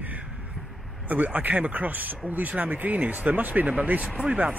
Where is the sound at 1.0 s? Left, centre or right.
Right.